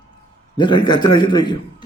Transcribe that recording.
ഞാൻ കഴിക്കാം, അച്ഛൻ കഴിച്ചിട്ട് കഴിക്കും.